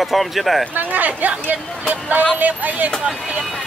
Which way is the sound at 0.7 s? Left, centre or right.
Right.